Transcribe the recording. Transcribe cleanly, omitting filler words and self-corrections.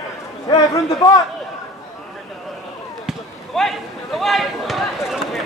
Yeah, from the back. Away! Away!